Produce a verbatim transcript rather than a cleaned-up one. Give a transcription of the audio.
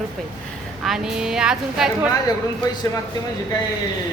रुपये. आणि अजून काय थोडं माझ्याकडून पैसे मागते म्हणजे काय?